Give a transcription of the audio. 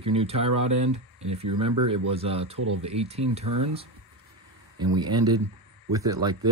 Your new tie rod end, and if you remember, it was a total of 18 turns, and we ended with it like this.